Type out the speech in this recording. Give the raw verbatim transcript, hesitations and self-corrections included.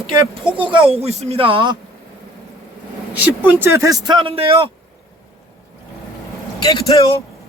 꽤 폭우가 오고 있습니다. 십 분째 테스트 하는데요. 깨끗해요.